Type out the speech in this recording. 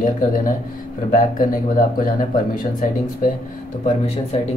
Clear कर देना है। फिर बैक करने के बाद आपको जाना है परमिशन सेटिंग्स पे। तो परमिशन सेटिंग।